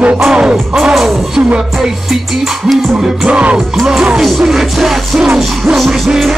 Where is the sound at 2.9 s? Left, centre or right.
Centre.